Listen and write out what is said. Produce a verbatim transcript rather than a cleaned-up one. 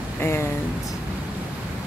And